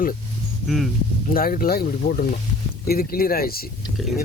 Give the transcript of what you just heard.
இந்த அழுக்கெல்லாம் இப்படி போட்டுடணும். இது கிளியர் ஆயிடுச்சு.